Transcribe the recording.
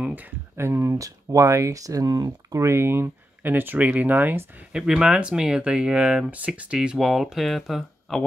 And white and green, and it's really nice. It reminds me of the 60s wallpaper.